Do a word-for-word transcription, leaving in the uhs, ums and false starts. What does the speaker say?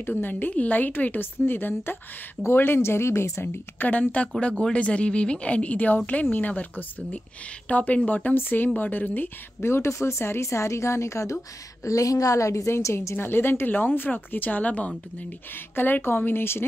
ఉందండి, light weight వస్తుంది. ఇదంతా గోల్డెన్ జరీ బేస్ అండి. ఇక్కడంతా కూడా gold zari weaving and ఇది అవుట్లైన్ మీనా వర్క్ వస్తుంది. Top and bottom same border ఉంది. బ్యూటిఫుల్ శారీ. శారీగానే కాదు, లెహంగా అలా డిజైన్ చేయించిన లేదంటే లాంగ్ ఫ్రాక్కి చాలా బాగుంటుందండి. Colour combination.